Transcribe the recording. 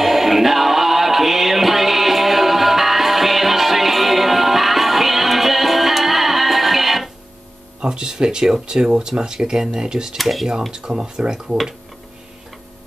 Now I can breathe, I can see, I can touch, I can. I've just flicked it up to automatic again there just to get the arm to come off the record.